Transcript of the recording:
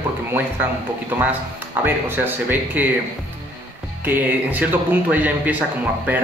Porque muestran un poquito más. A ver, o sea, se ve que en cierto punto ella empieza como a perder.